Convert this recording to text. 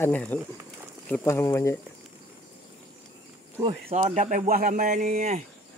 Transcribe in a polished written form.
Aneh. Lepas memanjat. Wah, sedap buah rambai ni.